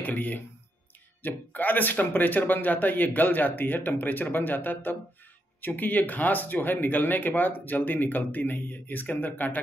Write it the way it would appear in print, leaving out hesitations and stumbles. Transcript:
के लिए जब कायदे से टेम्परेचर बन जाता है, ये गल जाती है, टेम्परेचर बन जाता है, तब चूँकि ये घास जो है निगलने के बाद जल्दी निकलती नहीं है, इसके अंदर कांटा।